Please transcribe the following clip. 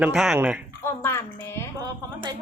นำทางนะ อ้อมบ้านแหม บ่เขามาใส่